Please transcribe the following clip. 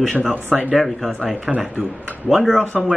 Outside there because I kind of have to wander off somewhere.